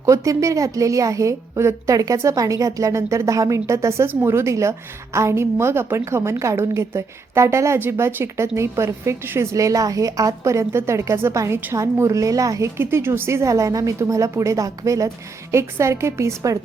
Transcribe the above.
कोथिंबीर घातलेली आहे. तडक्याचं पाणी घातल्यानंतर 10 मिनटं तसंच मुरू दिलं आणि मग आपण खमण काढून घेतोय. ताटाला अजिबात चिकटत नाही, परफेक्ट शिजलेला आहे. आतपर्यंत तडक्याचं पाणी छान मुरलेलं आहे. किती ज्युसी झाला आहे ना, मी तुम्हाला पुढे दाखवेलच. एकसारखे पीस पडतात.